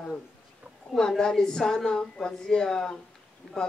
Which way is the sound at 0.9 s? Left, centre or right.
Centre.